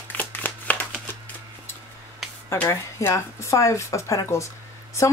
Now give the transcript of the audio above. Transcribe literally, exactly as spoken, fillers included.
Okay, yeah, Five of Pentacles.